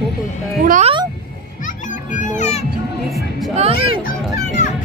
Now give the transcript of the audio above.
वो होता है उड़ाओ कि लोग इतनी ज़्यादा पतंग उड़ाते हैं।